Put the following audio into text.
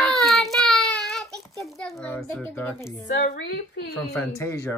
Oh, it's a ducky. It's a repeat. From Fantasia,